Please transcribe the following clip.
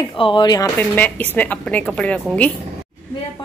और यहाँ पे मैं इसमें अपने कपड़े रखूँगी।